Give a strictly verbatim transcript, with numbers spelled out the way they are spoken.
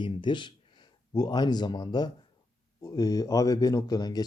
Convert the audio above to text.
Eğimdir. Bu aynı zamanda A ve B noktalarından geçen.